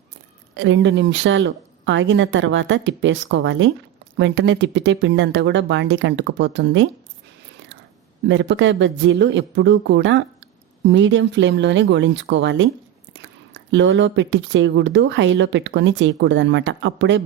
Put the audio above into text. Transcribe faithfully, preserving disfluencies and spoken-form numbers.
రెండు నిమిషాలు ఆగిన తర్వాత తిప్పేసుకోవాలి. వెంటనే తిప్పితే పిండి అంతా కూడా బాండీ కంటుకుపోతుంది. మిరపకాయ బజ్జీలు ఎప్పుడూ కూడా మీడియం ఫ్లేమ్లోనే గోళించుకోవాలి. లోలో పెట్టి చేయకూడదు, హైలో పెట్టుకొని చేయకూడదు అనమాట. అప్పుడే.